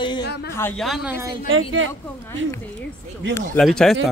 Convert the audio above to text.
Jayana. Es que con algo de esto. Viejo. La bicha esta.